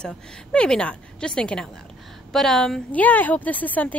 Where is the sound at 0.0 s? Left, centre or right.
Centre.